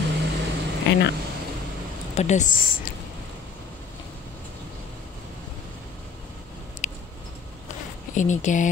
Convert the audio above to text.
Enak, pedes. Ini guys.